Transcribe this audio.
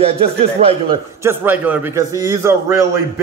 Yeah, just regular, because he's a really